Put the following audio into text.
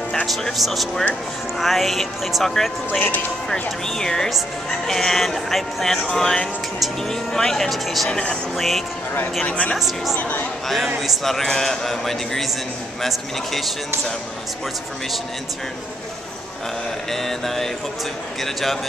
Bachelor of Social Work. I played soccer at the lake for 3 years, and I plan on continuing my education at the lake and getting my master's. Hi, I'm Luis Larraga. My degree's in mass communications. I'm a sports information intern, and I hope to get a job.